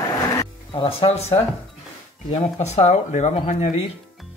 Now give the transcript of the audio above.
A la salsa que ya hemos pasado le vamos a añadir